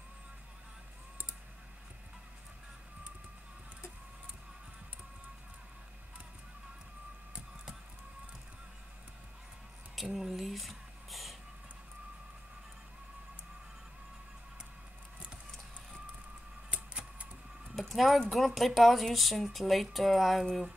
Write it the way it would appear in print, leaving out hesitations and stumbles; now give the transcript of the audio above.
Can you leave it? But now I'm gonna play Paladius and later I will